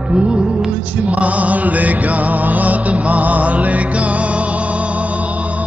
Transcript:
Atunci m-a legat, m-a legat.